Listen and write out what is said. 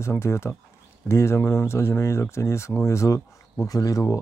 상태였다. 리 장군은 자신의 작전이 성공해서 목표를 이루고.